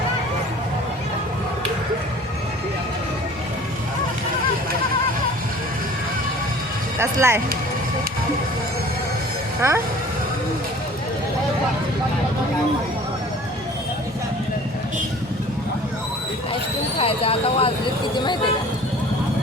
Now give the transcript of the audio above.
कसलाय? हा, आईस्क्रीम खायचं. आता वाजलेत किती माहिती आहे का?